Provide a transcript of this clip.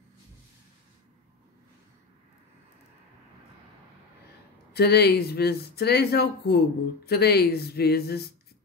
3 vezes 3 ao cubo, 3 vezes